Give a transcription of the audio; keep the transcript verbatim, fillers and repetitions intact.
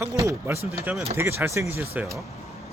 참고로 말씀드리자면 되게 잘생기셨어요.